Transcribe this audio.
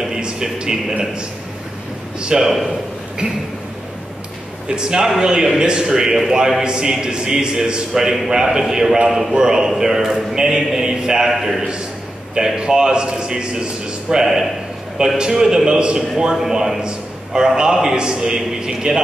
These 15 minutes. So, it's not really a mystery of why we see diseases spreading rapidly around the world. There are many, many factors that cause diseases to spread, but two of the most important ones are obviously we can get